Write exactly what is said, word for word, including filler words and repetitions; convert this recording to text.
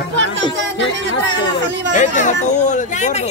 Este es todo el gordo.